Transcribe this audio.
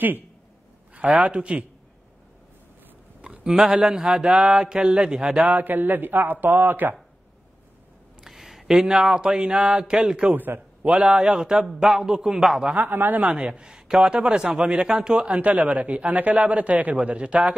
حياتك. مهلا هداك الذي، هداك الذي أعطاك. إنا أعطيناك الكوثر ولا يغتب بعضكم بعضا. ها أمانة مان هي. كواتب برسان ضمير كان تو أنت لبركي أنا كلا برت هيك بدرجة.